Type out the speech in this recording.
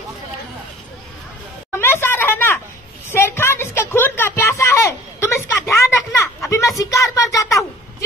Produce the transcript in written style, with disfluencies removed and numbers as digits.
हमेशा रहना। शेर खान इसके खून का प्यासा है, तुम इसका ध्यान रखना। अभी मैं शिकार पर जाता हूँ।